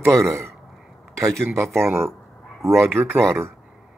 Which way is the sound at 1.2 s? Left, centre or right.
Centre.